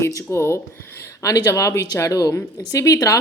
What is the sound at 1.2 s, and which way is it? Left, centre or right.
Speech, left.